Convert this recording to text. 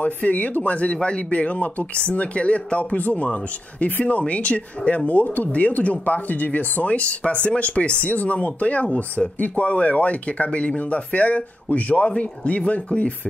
É ferido, mas ele vai liberando uma toxina que é letal para os humanos. E finalmente é morto dentro de um parque de diversões, para ser mais preciso, na montanha russa. E qual é o herói que acaba eliminando a fera? O jovem Lee Van Cleef.